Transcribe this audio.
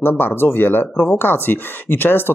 na bardzo wiele prowokacji. I często